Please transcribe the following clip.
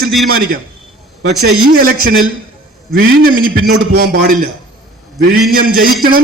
തീരുമാനിക്കാം. പക്ഷേ ഈ ഇലക്ഷനിൽ വിഴിഞ്ഞം ഇനി പിന്നോട്ട് പോകാൻ പാടില്ല. വിഴിഞ്ഞം ജയിക്കണം.